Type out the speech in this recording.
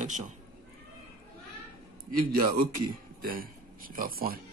If they are okay, then you are fine.